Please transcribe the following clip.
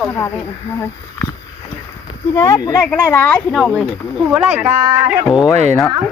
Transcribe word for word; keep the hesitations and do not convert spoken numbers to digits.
ที่แท้ผู้ได้ก็ได้หลายพี่น้องเลยผู้บ่ได้ก็เฮ็ด โอ้ยเนาะ.